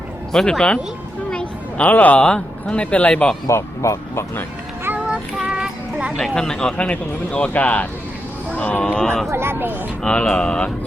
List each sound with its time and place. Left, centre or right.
0.3 s speech: centre
1.8 s speech: left
3.5 s speech: left
4.9 s child singing: centre
6.3 s speech: centre
8.9 s speech: centre
9.3 s speech: right
10.0 s speech: centre